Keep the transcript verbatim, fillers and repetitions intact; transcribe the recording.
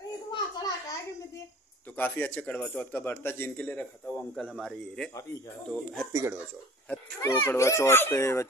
तो काफ़ी अच्छा करवा चौथ का व्रत था, जिनके लिए रखा था वो अंकल हमारे ये रे। तो हैप्पी करवा चौथ। तो करवा चौथ पे।